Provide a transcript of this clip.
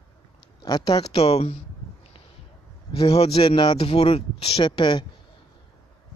A tak to wychodzę na dwór, trzepę.